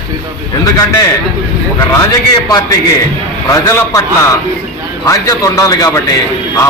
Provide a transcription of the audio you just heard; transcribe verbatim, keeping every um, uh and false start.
ఎందుకంటే ఒక రాజకీయ పార్టీకి ప్రజల పట్ల బాధ్యత ఉండాలి కాబట్టి ఆ.